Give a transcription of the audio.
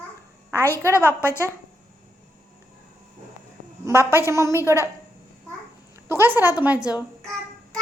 आईकडं, बाप्पाच्या, बाप्पाच्या मम्मीकडं. तू कसं राहतो माझ्याजवळ?